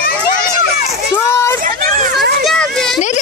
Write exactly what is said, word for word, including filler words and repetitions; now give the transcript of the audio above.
Dur. Ne?